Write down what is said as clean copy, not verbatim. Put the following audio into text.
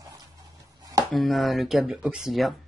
On a le câble auxiliaire.